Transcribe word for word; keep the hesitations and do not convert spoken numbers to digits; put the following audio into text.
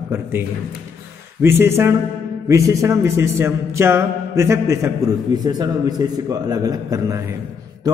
करते हैं। विशेषण विशेषणम विशेष्यम च पृथक पृथक कुरुत, विशेषण और विशेष्य को अलग अलग करना है। तो।